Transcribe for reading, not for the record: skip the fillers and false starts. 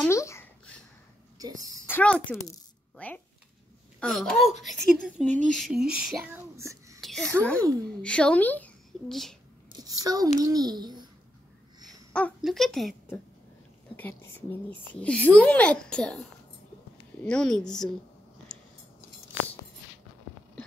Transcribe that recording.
Me? This. Throw to me. Where? Oh, I see these mini seashells. Zoom. Show me. It's so mini. Oh, look at it. Look at this mini seashell. Zoom it. No need zoom.